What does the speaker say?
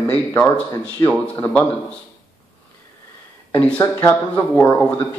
Made darts and shields in abundance. And he set captains of war over the